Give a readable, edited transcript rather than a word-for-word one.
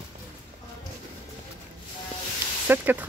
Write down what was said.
7,99.